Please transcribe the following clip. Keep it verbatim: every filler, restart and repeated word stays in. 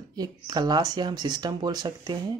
एक क्लास या हम सिस्टम बोल सकते हैं।